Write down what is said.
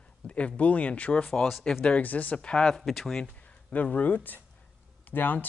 If Boolean true or false, if there exists a path between the root down